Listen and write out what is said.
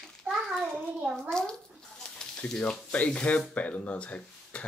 刚好有一点温。这个要掰开摆的呢才。